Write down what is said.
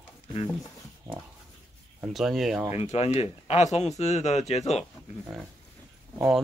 嗯，哇，很专业哦。很专业，阿松师的杰作。嗯。哦。